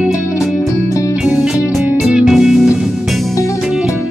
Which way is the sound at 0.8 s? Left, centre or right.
Left.